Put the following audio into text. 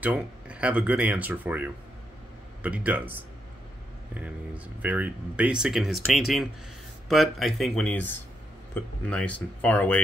Don't have a good answer for you, but he does. And he's very basic in his painting, but I think when he's put nice and far away,